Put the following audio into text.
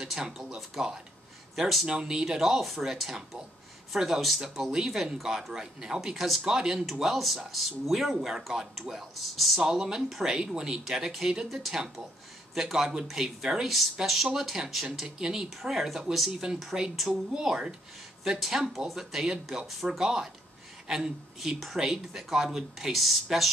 The temple of God. There's no need at all for a temple for those that believe in God right now, because God indwells us. We're where God dwells. Solomon prayed when he dedicated the temple that God would pay very special attention to any prayer that was even prayed toward the temple that they had built for God. And he prayed that God would pay special